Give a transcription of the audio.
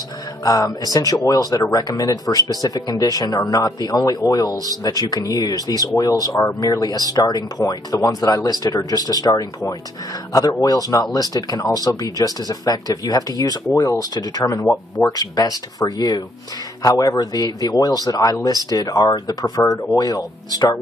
Essential oils that are recommended for specific condition are not the only oils that you can use. These oils are merely a starting point. The ones that I listed are just a starting point. Other oils not listed can also be just as effective. You have to use oils to determine what works best for you. However, the oils that I listed are the preferred oil. Start